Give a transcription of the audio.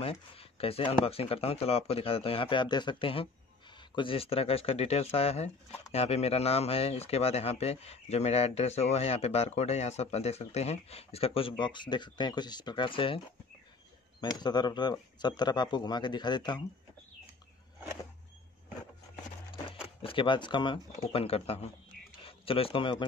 मैं कैसे अनबॉक्सिंग करता हूँ, चलो आपको दिखा देता हूँ। यहाँ पे आप देख सकते हैं कुछ इस तरह का इसका डिटेल्स आया है। यहाँ पे मेरा नाम है, इसके बाद यहाँ पे जो मेरा एड्रेस है वो है, यहाँ पे बारकोड है, यहाँ सब देख सकते हैं। इसका कुछ बॉक्स देख सकते हैं, कुछ इस प्रकार से है। मैं सब तरफ आपको घुमा के दिखा देता हूँ। इसके बाद इसका मैं ओपन करता हूँ। चलो इसको मैं ओपन।